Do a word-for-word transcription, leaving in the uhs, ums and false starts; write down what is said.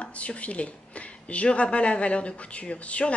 Sur filet. Je rabats la valeur de couture sur la